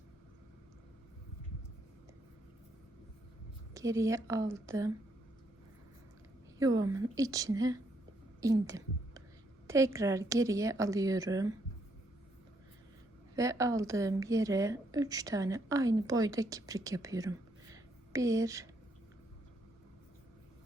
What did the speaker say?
Geriye aldım. Yuvamın içine indim. Tekrar geriye alıyorum. Ve aldığım yere 3 tane aynı boyda kiprik yapıyorum. 1.